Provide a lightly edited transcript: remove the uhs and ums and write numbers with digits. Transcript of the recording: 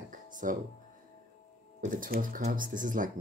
So with the 12 Cups, this is like